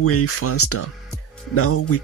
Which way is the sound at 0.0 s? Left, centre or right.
Left.